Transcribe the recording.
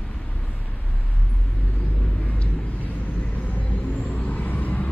(no speech)